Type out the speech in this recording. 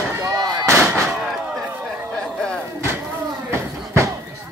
God.